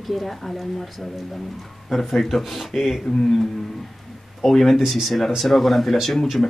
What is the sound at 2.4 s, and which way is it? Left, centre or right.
Speech, centre.